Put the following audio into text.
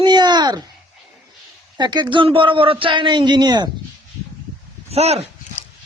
Engineer, এক একজন বড় বড় China engineer sir.